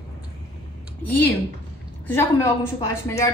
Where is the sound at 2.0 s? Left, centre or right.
Centre.